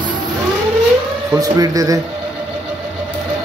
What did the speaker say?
Full speed दे दें।